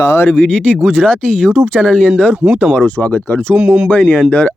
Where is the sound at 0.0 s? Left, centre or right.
Left.